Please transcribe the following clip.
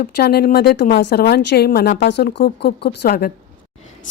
चॅनेलमध्ये तुम्हा सर्वांचे मनापासून खूप खूप खूप स्वागत.